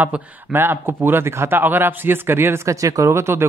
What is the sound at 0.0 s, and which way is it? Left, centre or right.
Speech, right.